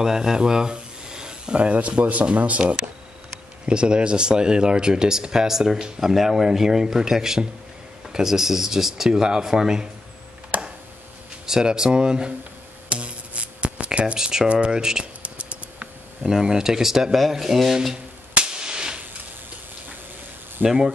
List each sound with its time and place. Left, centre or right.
0.0 s speech: centre; by 2.6 s right
3.6 s speech: right
11.4 s speech: centre
12.9 s music: right
13.8 s speech: right
15.2 s typing: right
16.3 s speech: centre
18.3 s a sound: right
20.6 s speech: centre